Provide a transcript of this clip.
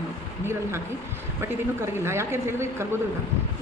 ನೀರಲ್ಲಿ ಹಾಕಿ. ಬಟ್ ಇದಿನ್ನೂ ಕರಗಿಲ್ಲ. ಯಾಕೆ ಅಂತ ಹೇಳಿದ್ರೆ ಇದು ಕರಗೋದು ಇಲ್ಲ.